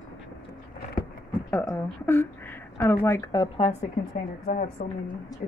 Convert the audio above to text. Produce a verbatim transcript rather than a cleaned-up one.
Uh-oh. Out of like a plastic container, 'cause I have so many.